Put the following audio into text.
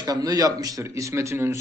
Başkanlığı yapmıştır. İsmet İnönü.